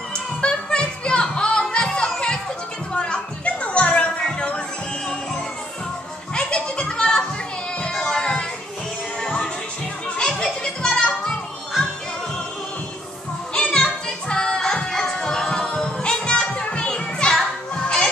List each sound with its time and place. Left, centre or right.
0.4 s music: centre
4.2 s music: centre
6.3 s children playing: centre
8.0 s a sound: centre
10.0 s music: centre
13.6 s music: centre